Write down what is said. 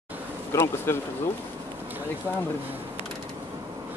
Громко скажи, как зовут? Александр.